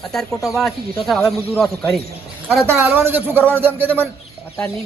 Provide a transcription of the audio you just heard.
અત્યારે કોટો વાસી ગીતો છે, હવે મજૂરો છું કરી. અરે તારે હાલવાનું છે, શું કરવાનું છે એમ કે છે મને. અત્યારે નહીં.